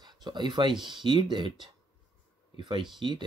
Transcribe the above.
So if I heat it,